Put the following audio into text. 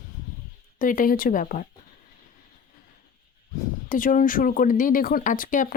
তো এটাই হচ্ছে ব্যাপার। তো চলুন শুরু করে দিই। দেখুন, আজকে।